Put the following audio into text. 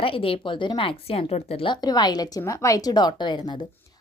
ഇതേപോലത്തെ ഒരു മാക്സിയാണ് എടുത്തിട്ടുള്ളത്. ഒരു വയലറ്റുമ വൈറ്റ് ഡോട്ട് വരുന്നത്.